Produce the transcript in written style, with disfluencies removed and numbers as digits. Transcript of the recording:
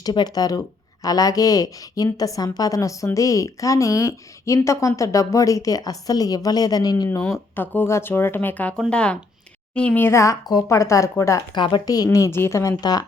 పెడతారు. అలాగే ఇంత సంపాదన వస్తుంది, కానీ ఇంత కొంత డబ్బు అడిగితే అస్సలు ఇవ్వలేదని నిన్ను తక్కువగా చూడటమే కాకుండా నీ మీద కోప్పడతారు కూడా. కాబట్టి నీ జీతం ఎంత?